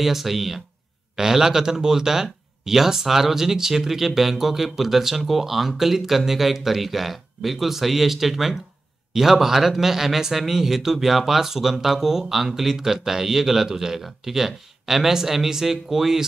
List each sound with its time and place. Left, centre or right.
0.0 s a man's voice: centre
1.1 s a man's voice: centre